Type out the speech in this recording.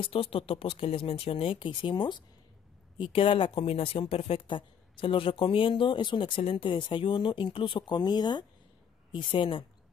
Estos totopos que les mencioné que hicimos y queda la combinación perfecta. Se los recomiendo, es un excelente desayuno, incluso comida y cena.